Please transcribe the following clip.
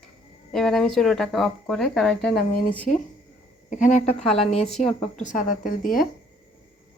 এবার আমি চুলোটাকে অফ করে কড়াইটা নামিয়ে নিচ্ছি। এখানে একটা থালা নিয়েছি অল্প একটু সাদা তেল দিয়ে।